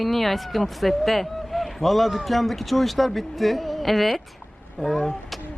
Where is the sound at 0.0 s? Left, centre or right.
Centre.